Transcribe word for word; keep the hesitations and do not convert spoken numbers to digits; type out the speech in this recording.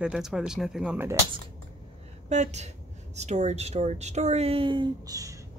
That's why there's nothing on my desk. But storage, storage, storage.